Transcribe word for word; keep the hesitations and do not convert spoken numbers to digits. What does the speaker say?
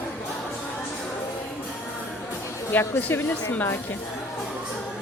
Yaklaşabilirsin belki.